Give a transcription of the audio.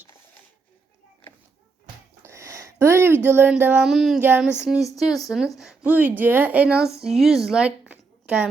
Böyle videoların devamının gelmesini istiyorsanız bu videoya en az 100 like.